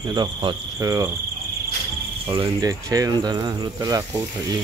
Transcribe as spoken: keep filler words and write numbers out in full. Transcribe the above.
Nó đâu họ chờ họ lên để chế nó ta nó lúc ta là cố thử.